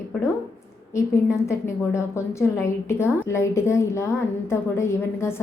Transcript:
ఇప్పుడు ఈ పిండి అంతటిని కూడా కొంచెం లైట్గా ఇలా అంతా కూడా ఈవెన్గా.